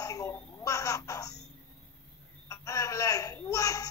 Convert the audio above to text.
Out maggots. And I'm like, what?